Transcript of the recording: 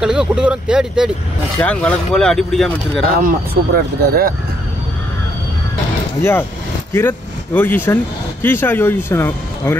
மக்களுக்கு கொடுக்குறோம் தேடி தேடி. ஷாங் வழக்கம் போல அடி பிடிக்காம எடுத்துருக்காரு. ஆமாம், சூப்பராக எடுத்துட்டாரு. ஐயா கிரத் யோகீஷன், கீஷா யோகீஷன் அவங்க.